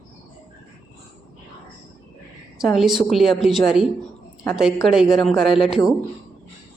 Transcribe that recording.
चांगली सुकली आपली ज्वारी. आता एक कढई गरम करायला ठेवू.